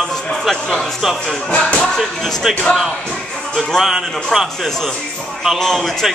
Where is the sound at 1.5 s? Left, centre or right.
Left.